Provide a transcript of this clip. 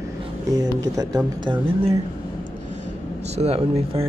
And get that dumped down in there so that when we fire